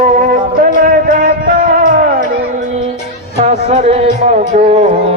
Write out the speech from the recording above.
लगाताणी सासरे मजो।